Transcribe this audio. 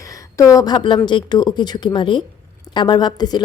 তো ভাবলাম যে একটু উকি ঝুঁকি মারি। আবার ভাবতেছিলাম।